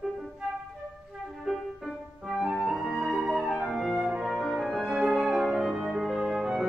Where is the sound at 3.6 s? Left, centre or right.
Centre.